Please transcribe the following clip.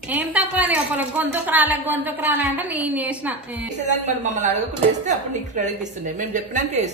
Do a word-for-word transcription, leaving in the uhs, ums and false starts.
ఏం తక్కువ అది, ఒకళ్ళు గొంతుకు రాలే గొంతుకు రాలే అంటే నేను చేసిన. చేసేదానికి మరి మమ్మల్ని అడగకుండా చేస్తే అప్పుడు నీకు క్రెడిట్ ఇస్తుండే, మేము చెప్పినాక.